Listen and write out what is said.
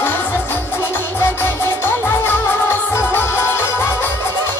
लगे।